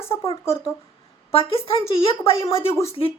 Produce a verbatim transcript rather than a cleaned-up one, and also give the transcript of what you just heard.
Support करतो. पाकिस्तानची एक बाई मध्ये घुसली.